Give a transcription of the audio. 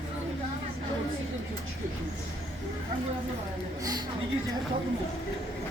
Sıkıntı yok, çıkıyor şimdi. Ben bu yapıyorum ayarlayamam. Ne gireceğim hep tatlı mı olsun?